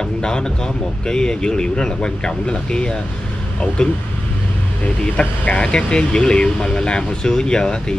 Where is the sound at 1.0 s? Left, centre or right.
Centre.